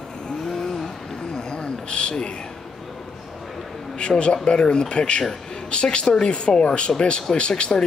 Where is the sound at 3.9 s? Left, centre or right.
Left.